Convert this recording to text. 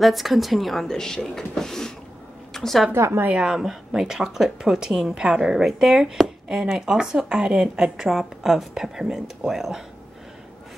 Let's continue on this shake. So I've got my chocolate protein powder right there, and I also added a drop of peppermint oil.